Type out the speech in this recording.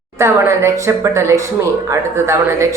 ഇത്തവണ രക്ഷപ്പെട്ട ലക്ഷ്മി അടുത്ത തവണ.